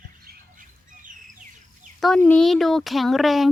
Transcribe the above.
ต้นนี้ดูแข็งแรง